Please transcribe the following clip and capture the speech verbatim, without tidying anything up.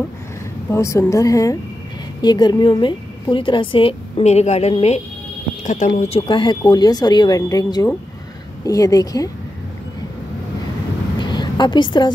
बहुत सुंदर हैं। ये गर्मियों में पूरी तरह से मेरे गार्डन में ख़त्म हो चुका है कोलियस और ये वेंडरिंग जो, ये देखें आप इस तरह।